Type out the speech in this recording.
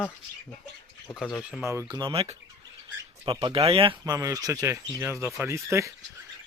Pokazał się mały gnomek. Papagaje. Mamy już trzecie gniazdo falistych.